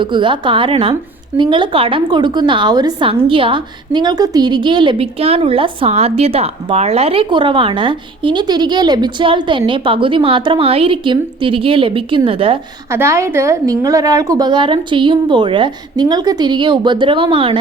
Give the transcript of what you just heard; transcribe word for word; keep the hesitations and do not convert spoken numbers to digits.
കൊടുക്കുക. കാരണം നിങ്ങൾ കടം കൊടുക്കുന്ന ആ ഒരു സംഖ്യ നിങ്ങൾക്ക് തിരികെ ലഭിക്കാനുള്ള സാധ്യത വളരെ കുറവാണ്. ഇനി തിരികെ ലഭിച്ചാൽ തന്നെ പകുതി മാത്രമായിരിക്കും തിരികെ ലഭിക്കുന്നത്. അതായത് നിങ്ങളൊരാൾക്ക് ഉപകാരം ചെയ്യുമ്പോൾ നിങ്ങൾക്ക് തിരികെ ഉപദ്രവമാണ്.